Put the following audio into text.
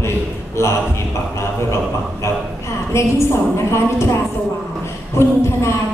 เพลงลาทีปากน้ำให้เราฟังครับ ค่ะเพลงที่สองนะคะนิทราสว่างคุณธนา